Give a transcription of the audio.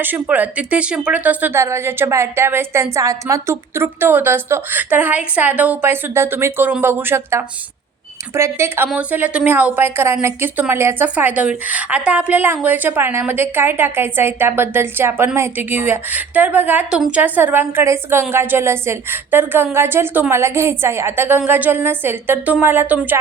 शिंपडत तिथे शिंपडत असतो दरवाजाच्या बाहेर, त्यावेळेस त्यांचा आत्मा तृप्त होत असतो. तर हा एक साधा उपायसुद्धा तुम्ही करून बघू शकता. प्रत्येक अमावस्येला तुम्ही हा उपाय करा, नक्कीच तुम्हाला याचा फायदा होईल. आता आपल्याला आंघोळीच्या पाण्यामध्ये काय टाकायचं आहे त्याबद्दलची आपण माहिती घेऊया. तर बघा, तुमच्या सर्वांकडेच गंगाजल असेल तर गंगाजल तुम्हाला घ्यायचं आहे. आता गंगाजल नसेल तर तुम्हाला तुमच्या